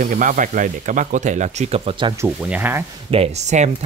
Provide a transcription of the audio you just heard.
Cái mã vạch này để các bác có thể là truy cập vào trang chủ của nhà hãng để xem.